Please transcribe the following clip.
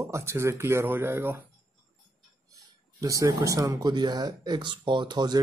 अच्छे से क्लियर हो जाएगा। जैसे क्वेश्चन हमको दिया है x power 1000।